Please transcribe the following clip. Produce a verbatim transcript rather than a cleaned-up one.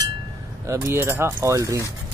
अब ये रहा ऑयल रिंग।